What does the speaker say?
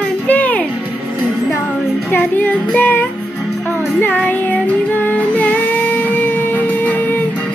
돼. 널 기다리는데 나의 이런데.